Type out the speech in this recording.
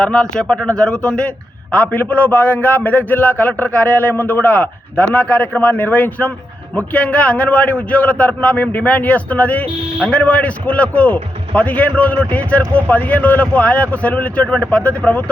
ధర్నాలు చేపట్టడం జరుగుతుంది. ఆ పిలుపులో భాగంగా మెదక్ జిల్లా కలెక్టర్ కార్యాలయం ముందు కూడా ధర్నా కార్యక్రమాన్ని నిర్వహించడం. ముఖ్యంగా అంగన్వాడీ ఉద్యోగుల తరఫున మేము డిమాండ్ చేస్తున్నది, అంగన్వాడీ స్కూళ్లకు 15 రోజులు టీచర్కు, 15 రోజులకు ఆయాకు సెలవులు ఇచ్చేటువంటి పద్ధతి ప్రభుత్వం.